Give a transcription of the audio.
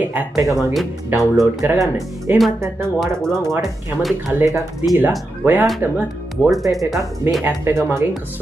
App එක මගින් download කරගන්න. එහෙමත් නැත්නම් ඔයාට පුළුවන් ඔයාට කැමති කලර් එකක් දීලා ඔයාටම වෝල්පේපර් එකක් මේ ඇප් එක මගින්.